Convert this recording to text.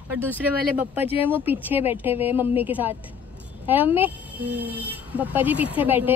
और दूसरे वाले बप्पा जो है वो पीछे बैठे हुए मम्मी के साथ है। मम्मी बप्पा जी पीछे बैठे।